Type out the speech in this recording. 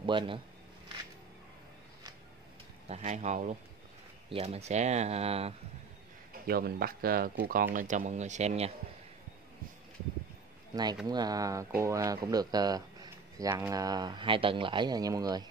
Bên nữa là hai hồ luôn. Giờ mình sẽ vô mình bắt cua con lên cho mọi người xem nha. Nay cũng cua cũng được gần 2 tuần lễ rồi nha mọi người.